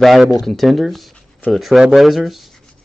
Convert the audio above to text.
Valuable contenders for the Trailblazers.